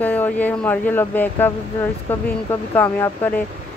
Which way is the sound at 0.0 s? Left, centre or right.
Centre.